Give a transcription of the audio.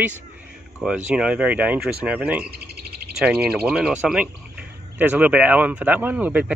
Because, you know, very dangerous and everything. Turn you into a woman or something. There's a little bit of alum for that one, a little bit of